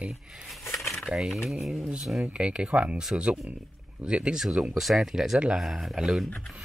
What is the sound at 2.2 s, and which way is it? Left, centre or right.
Speech, right.